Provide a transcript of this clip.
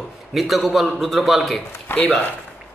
নিত্যগোপাল রুদ্রপালকে। এইবার।